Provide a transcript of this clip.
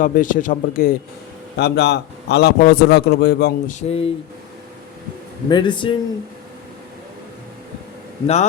হবে সে সম্পর্কে আমরা আলাপ আলোচনা করব এবং সেই মেডিসিন না।